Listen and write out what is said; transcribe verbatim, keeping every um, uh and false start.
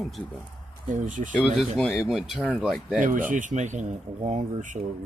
To though? It was just. It was just when it went turned like that. though. It was just making it longer so it.